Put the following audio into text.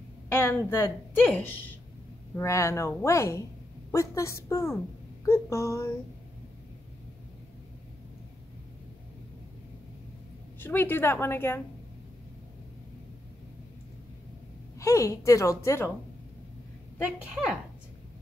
And the dish ran away with the spoon. Goodbye. Should we do that one again? Hey, diddle diddle. The cat.